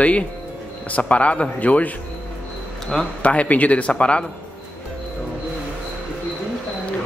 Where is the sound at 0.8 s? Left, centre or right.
Left.